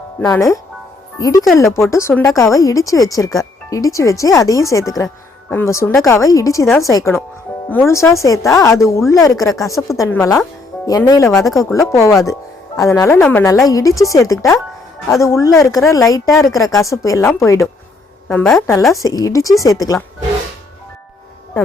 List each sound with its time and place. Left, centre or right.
0.2 s speech: centre